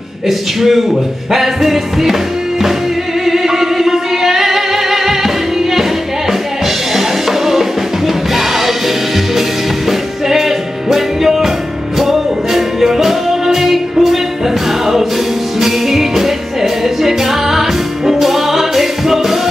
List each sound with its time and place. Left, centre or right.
0.3 s music: centre
3.3 s music: centre
6.9 s music: centre
15.6 s music: centre